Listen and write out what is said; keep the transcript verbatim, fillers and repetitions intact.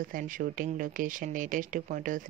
And shooting location latest photos.